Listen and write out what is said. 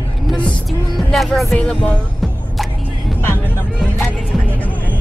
Never available. Pangit ang pool natin sa kanila maganda.